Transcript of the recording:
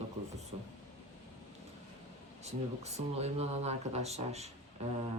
Dokuzlusu. Şimdi bu kısımla uyumlanan arkadaşlar.